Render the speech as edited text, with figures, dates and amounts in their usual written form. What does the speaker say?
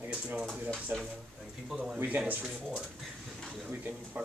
I guess we don't wanna do it after 7 now. I mean, people don't wanna be here after Weekend is free. 4, you know? Weekend you park.